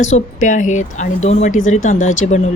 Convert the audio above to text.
सोपे आहेत आणि 2 वाटी जरी तांदळाचे बनवले.